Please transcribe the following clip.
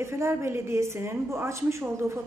Efeler Belediyesi'nin bu açmış olduğu